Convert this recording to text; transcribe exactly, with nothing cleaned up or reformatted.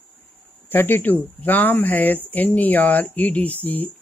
Thirty two, Ram has N E R E D C.